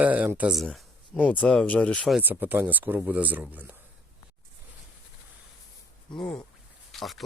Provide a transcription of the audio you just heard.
МТЗ. Ну, це вже рішається питання, скоро буде зроблено. Ну, а хто